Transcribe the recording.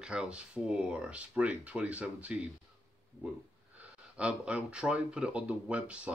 House for spring 2017. Whoa. I will try and put it on the website.